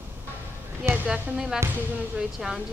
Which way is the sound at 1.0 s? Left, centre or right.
Centre.